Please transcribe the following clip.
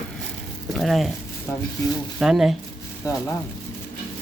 อะไร บาร์บีคิว ร้านไหน ตลาดล่าง